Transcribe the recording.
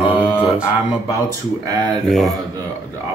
I'm about to add the.